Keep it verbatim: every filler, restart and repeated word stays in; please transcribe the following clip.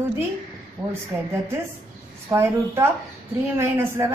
The whole square, that is square root of three minus eleven.